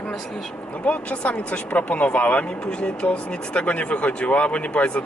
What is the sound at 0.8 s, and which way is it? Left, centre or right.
A woman's voice, left.